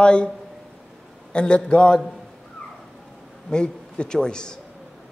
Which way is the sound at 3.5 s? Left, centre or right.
Centre.